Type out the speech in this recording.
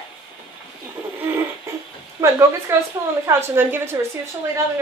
Come on, go get Scarlett's pillow on the couch and then give it to her. See if she'll lay down in